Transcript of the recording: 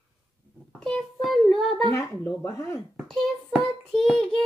T for blåbær. Nei, blåbær her. T for tiger.